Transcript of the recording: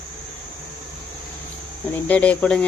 അതിന്റെ ഇടയിൽ കൂടെ.